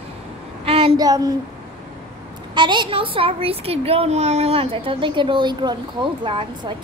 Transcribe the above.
And I didn't know strawberries could grow in warmer lands. I thought they could only grow in cold lands like